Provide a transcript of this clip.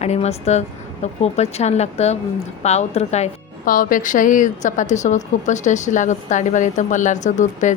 आणि मस्त खूपच छान लागतं. पाव तर काय, पावपेक्षाही चपातीसोबत खूपच टेस्टी लागत होतं. आणि बघा, इथं मल्हारचं दूध.